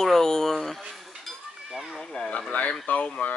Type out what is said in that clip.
Rồi. Là em tô mà.